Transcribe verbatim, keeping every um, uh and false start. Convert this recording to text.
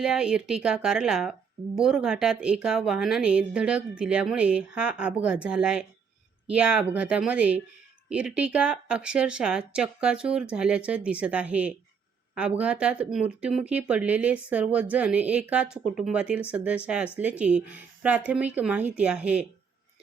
Ertiga कारला बोरघाटात एका वाहनाने धडक दिल्यामुळे हा अपघात झालाय. या अपघातामध्ये इर्टिगा अक्षरशः चक्काचूर झाल्याचं दिसत आहे. अपघातात मृत्युमुखी पडलेले सर्वजण एकाच कुटुंबातील सदस्य असल्याची प्राथमिक माहिती आहे.